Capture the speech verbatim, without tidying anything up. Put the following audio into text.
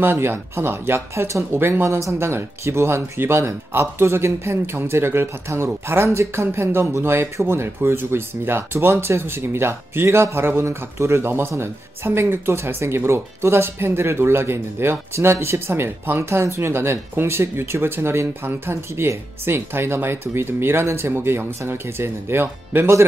위한 한화 약 팔천오백만 원 상당을 기부한 뷔바는 압도적인 팬 경제력을 바탕으로 바람직한 팬덤 문화의 표본을 보여주고 있습니다. 두 번째 소식입니다. 뷔가 바라보는 각도를 넘어서는 삼백육 도 잘생김으로 또다시 팬들을 놀라게 했는데요. 지난 이십삼 일 방탄소년단은 공식 유튜브 채널인 방탄티비에 Sing Dynamite With Me라는 제목의 영상을 게재했는데요. 멤버들은